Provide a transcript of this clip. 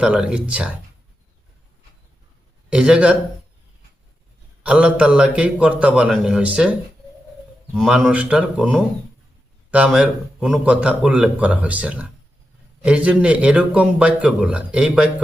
তাআলার ইচ্ছায়। এই জায়গা আল্লাহ তাআলাকেই কর্তা বানানো হয়েছে, মানুষটার কোনো কামের কোনো কথা উল্লেখ করা হয়েছে না। এই জন্যে এরকম বাক্যগুলা, এই বাক্য।